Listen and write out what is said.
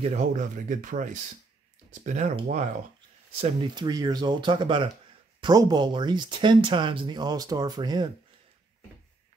Get a hold of at a good price. It's been out a while. 73 years old. Talk about a Pro Bowler. He's 10 times in the All-Star for him.